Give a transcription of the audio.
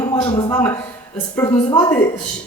Ми можемо з вами спрогнозувати,